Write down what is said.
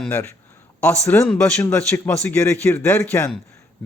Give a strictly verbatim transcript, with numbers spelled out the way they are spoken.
Asrın başında çıkması gerekir derken.